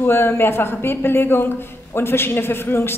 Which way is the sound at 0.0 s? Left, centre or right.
Left.